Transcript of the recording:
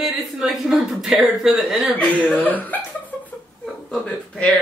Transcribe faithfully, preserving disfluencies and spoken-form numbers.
Made it seem like you weren't prepared for the interview. A little bit prepared.